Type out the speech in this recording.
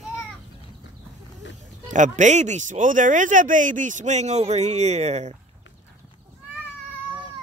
A baby, oh, there is a baby swing over here.